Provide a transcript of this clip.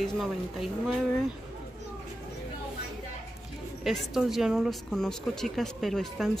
$6.99. Estos yo no los conozco, chicas, pero están